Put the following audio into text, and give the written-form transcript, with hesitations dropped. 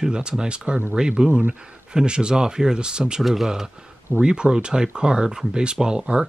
That's a nice card. And Ray Boone finishes off here. This is some sort of a repro type card from Baseball.